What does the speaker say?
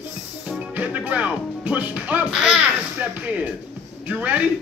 Hit the ground. Push up and then step in. You ready?